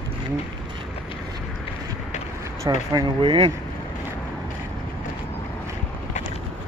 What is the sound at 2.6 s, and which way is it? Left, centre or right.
Speech, centre.